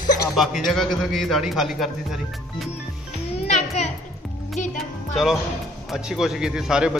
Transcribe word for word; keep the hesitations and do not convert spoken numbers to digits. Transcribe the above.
आ बाकी जगह किधर गई? दाढ़ी खाली करती सारी। नक। चलो, अच्छी कोशिश की थी सारे।